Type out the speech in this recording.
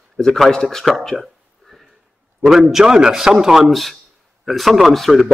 Is a chiastic structure. Well, in Jonah, sometimes through the